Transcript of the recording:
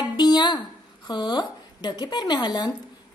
हड्डियां, ह ड के पैर में हलंत।